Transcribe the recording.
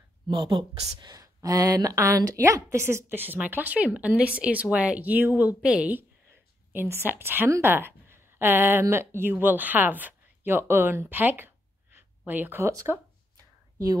More books. And yeah, this is my classroom, and this is where you will be in September. You will have your own peg where your coats go. You